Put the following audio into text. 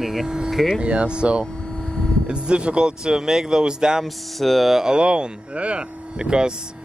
Okay. Yeah, so it's difficult to make those dams alone. Yeah. Because